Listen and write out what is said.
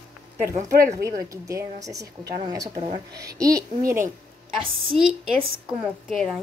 Perdón por el ruido XD, no sé si escucharon eso, pero bueno. Y miren, así es como quedan.